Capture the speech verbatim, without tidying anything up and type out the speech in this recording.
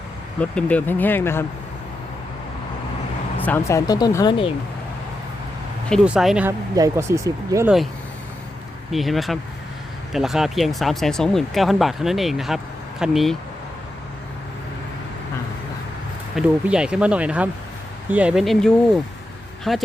รถเดิมๆแห้งๆนะครับ สามแสนต้นๆเท่านั้นเอง ให้ดูไซส์นะครับ ใหญ่กว่า สี่สิบ เยอะเลย นี่เห็นไหมครับ แต่ราคาเพียง สามแสนสองหมื่นเก้าพัน บาทเท่านั้นเองนะครับ คันนี้ มาดูพี่ใหญ่ขึ้นมาหน่อยนะครับ พี่ใหญ่เป็น MU